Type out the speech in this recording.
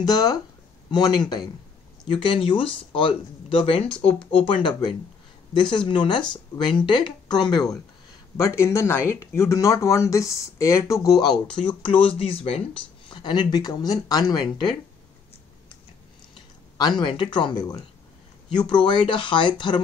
The morning time, you can use all the vents opened up vent. This is known as vented Trombe wall. But in the night, you do not want this air to go out. So you close these vents and it becomes an unvented Trombe wall. You provide a high thermal